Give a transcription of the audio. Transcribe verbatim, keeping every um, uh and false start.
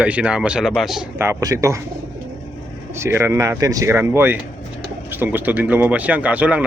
Isinama sa labas. Tapos ito, si Iran natin, si Iran Boy. Gustong gusto din lumabas yan. Kaso lang,